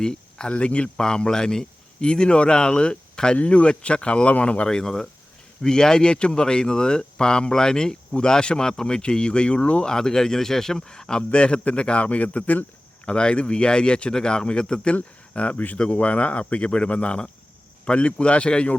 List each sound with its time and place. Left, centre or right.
0.0 s a sound: centre
0.5 s speech: left
0.9 s speech: centre
3.3 s speech: left
4.7 s speech: centre
9.8 s speech: centre
15.3 s speech: left
15.8 s speech: left